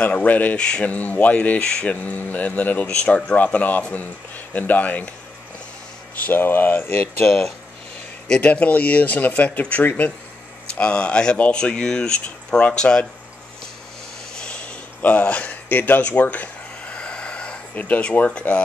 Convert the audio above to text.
Kind of reddish and whitish, and then it'll just start dropping off and dying. So it definitely is an effective treatment. I have also used peroxide. It does work. It does work.